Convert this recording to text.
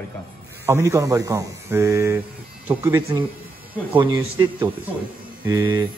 アメリカのバリカン。へえ。特別に購入してってことですよね。へえ。